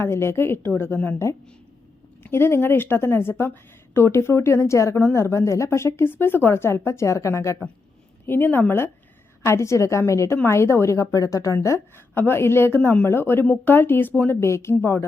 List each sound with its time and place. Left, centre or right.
0.0 s a woman's voice: left
2.2 s a woman's voice: left
8.3 s a woman's voice: left
12.1 s a woman's voice: left
14.4 s a woman's voice: left